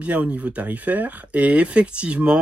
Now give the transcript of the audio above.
Bien au niveau tarifaire. Et effectivement,